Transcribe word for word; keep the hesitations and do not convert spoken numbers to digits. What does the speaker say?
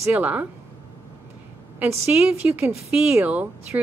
Axilla and see if you can feel through.